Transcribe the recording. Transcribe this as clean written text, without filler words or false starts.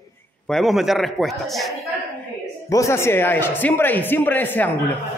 Podemos meter respuestas. Vos hacia ella, siempre ahí, siempre en ese ángulo.